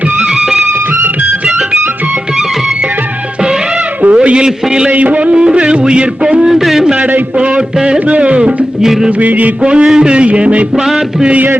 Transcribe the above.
கோயில் சிலை ஒன்று உயிர் கொண்டு நடை போட்டதோ, இருவிழி கொண்டு என்னை பார்த்து.